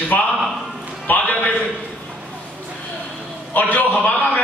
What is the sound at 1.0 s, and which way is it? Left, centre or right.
Speech, left.